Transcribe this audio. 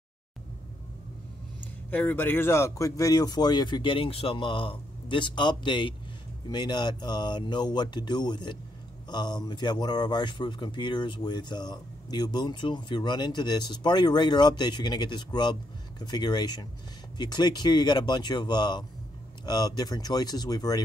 Hey everybody, here's a quick video for you. If you're getting some this update, you may not know what to do with it. If you have one of our virus-proof computers with the Ubuntu, if you run into this, as part of your regular updates, you're going to get this Grub configuration. If you click here, you got a bunch of different choices. We've already